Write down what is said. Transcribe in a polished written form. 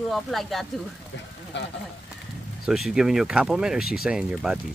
Grew up like that too. So she's giving you a compliment, or she's saying your body